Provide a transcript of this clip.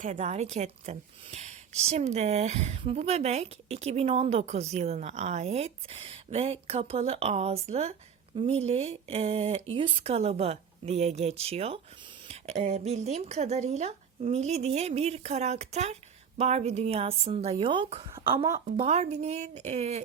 Tedarik ettim. Şimdi bu bebek 2019 yılına ait ve kapalı ağızlı Milli yüz kalıbı diye geçiyor. Bildiğim kadarıyla Milli diye bir karakter Barbie dünyasında yok ama Barbie'nin